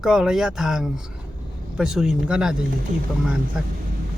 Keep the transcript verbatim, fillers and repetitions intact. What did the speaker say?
ก็ระยะทาง ไปสุรินทร์ก็น่าจะอยู่ที่ประมาณสัก